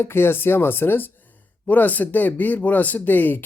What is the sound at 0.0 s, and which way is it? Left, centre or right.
Speech, left.